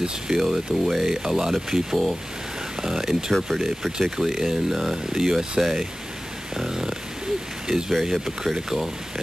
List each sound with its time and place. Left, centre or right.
0.4 s speech: centre